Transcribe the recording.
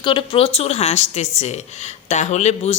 করে প্রচুর হাসতেছে। তাহলে।